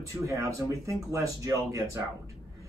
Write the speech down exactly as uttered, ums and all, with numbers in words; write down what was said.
Two halves, and we think less gel gets out.